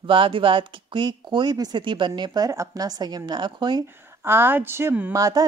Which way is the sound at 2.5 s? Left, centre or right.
Right.